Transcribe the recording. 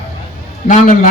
நாங்கள்.